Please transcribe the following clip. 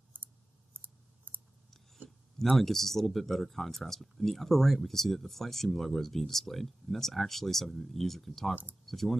Now it gives us a little bit better contrast. In the upper right, we can see that the FlightStream logo is being displayed, and that's actually something that the user can toggle. So if you want